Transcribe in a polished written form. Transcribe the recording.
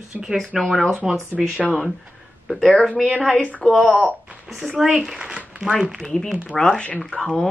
Just in case no one else wants to be shown. But there's me in high school. This is like my baby brush and comb.